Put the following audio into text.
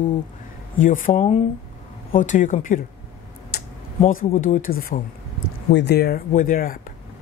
your phone or to your computer. Most people do it to the phone with their app.